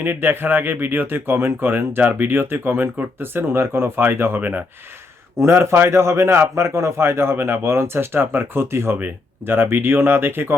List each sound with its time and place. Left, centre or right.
0.0 s speech: right